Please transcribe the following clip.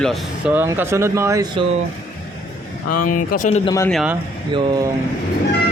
So ang kasunod, mga guys, so ang kasunod naman niya yung